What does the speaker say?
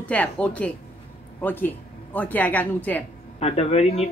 Tab. Okay. Okay. Okay, I got new tab. At the very